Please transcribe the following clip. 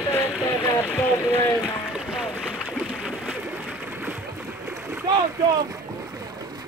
Tom, Tom!